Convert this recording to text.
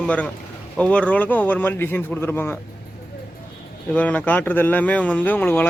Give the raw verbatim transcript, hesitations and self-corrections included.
பாருங்கள், ஒவ்வொரு ரோலுக்கும் ஒவ்வொரு மாதிரி டிசைன்ஸ் கொடுத்துருப்பாங்க. இது பாருங்க, நான் காட்டுறது எல்லாமே வந்து உங்களுக்கு.